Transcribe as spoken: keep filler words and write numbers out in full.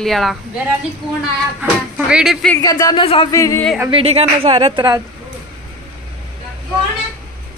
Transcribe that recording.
वाला। बेरा नहीं कौन आया अपना। बीड़ी पी के जाना साफी नहीं, बीड़ी का नशा है तेरा। कौन है?